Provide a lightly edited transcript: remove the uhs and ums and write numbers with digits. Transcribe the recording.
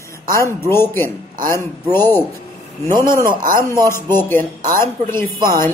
I am broken, I am broke. No, no, no, no, I am not broken, I am totally fine.